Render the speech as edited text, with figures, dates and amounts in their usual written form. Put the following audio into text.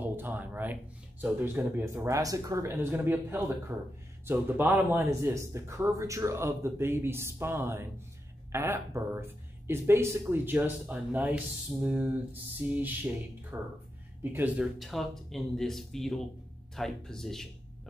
Whole time, right? So there's going to be a thoracic curve and there's going to be a pelvic curve. So the bottom line is this: the curvature of the baby's spine at birth is basically just a nice, smooth C-shaped curve because they're tucked in this fetal type position.